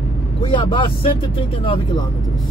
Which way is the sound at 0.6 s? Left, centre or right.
Centre.